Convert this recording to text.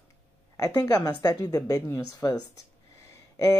I think I must start with the bad news first.